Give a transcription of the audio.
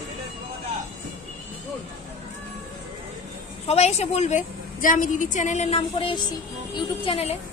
সবাই এসে বলবে যে আমি দিদির চ্যানেলের নাম করে এসেছি, ইউটিউব চ্যানেলে।